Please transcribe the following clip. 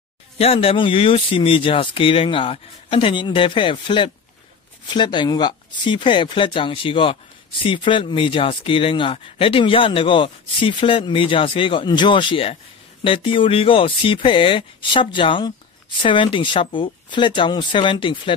Ya ndai mung yu yu C major scale rai nga ai. Anhte ni ndai hpe flat, flat ai ngu ga, C hpe flat jang shi gaw C flat major scale rai nga ai. Rai timung, ya ndai gaw C flat major scale gaw n jaw shi ai. Ndai theory gaw C hpe sharp jang 7 ting sharp u, flat jang mung 7 ting flat.